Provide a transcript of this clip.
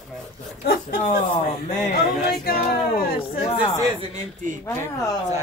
Oh man. Oh my gosh. Wow. This is an empty paper.